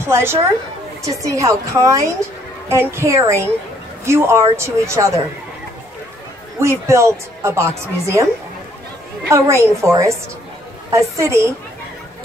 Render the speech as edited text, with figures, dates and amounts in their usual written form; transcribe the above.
Pleasure to see how kind and caring you are to each other. We've built a box museum, a rainforest, a city,